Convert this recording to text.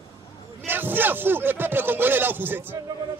Merci à vous, le peuple congolais, là où vous êtes.